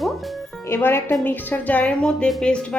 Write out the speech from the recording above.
এবার একটা মিক্সার জারের মধ্যে পেস্ট।